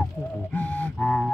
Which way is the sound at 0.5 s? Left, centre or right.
Left.